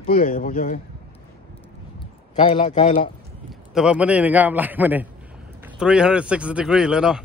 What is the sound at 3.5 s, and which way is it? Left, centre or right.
A man's voice, centre.